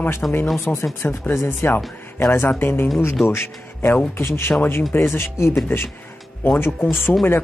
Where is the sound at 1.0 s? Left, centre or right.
Left.